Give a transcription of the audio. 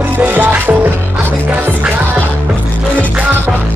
Prinde ia-o, adică țigara, nu te degeaba.